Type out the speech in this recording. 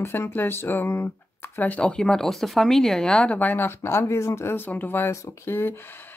Empfindlich, vielleicht auch jemand aus der Familie, ja, der Weihnachten anwesend ist und du weißt, okay,